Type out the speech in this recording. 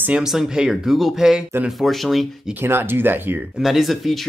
Samsung Pay or Google Pay, then unfortunately you cannot do that here. And that is a feature.